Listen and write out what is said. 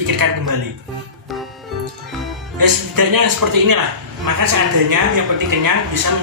Pikirkan kembali. Ya setidaknya seperti inilah, makan seadanya, yang penting kenyang bisa.